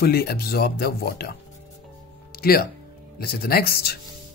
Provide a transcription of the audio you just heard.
Fully absorb the water. Clear? Let's see the next.